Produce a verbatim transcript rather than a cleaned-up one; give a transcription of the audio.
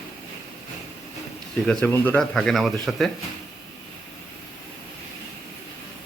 ঠিক আছে বন্ধুরা, থাকেন আমাদের সাথে।